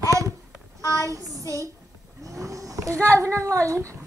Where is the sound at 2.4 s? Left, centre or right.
Right.